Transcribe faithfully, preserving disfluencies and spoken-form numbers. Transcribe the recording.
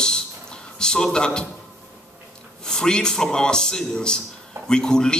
So that, freed from our sins, we could live.